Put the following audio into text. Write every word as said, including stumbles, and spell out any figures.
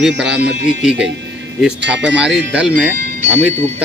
भी बरामदगी की गई। इस छापेमारी दल में अमित गुप्ता।